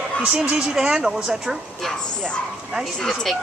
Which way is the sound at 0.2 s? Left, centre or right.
Centre.